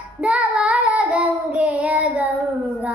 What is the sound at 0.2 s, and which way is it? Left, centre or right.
Child singing, centre.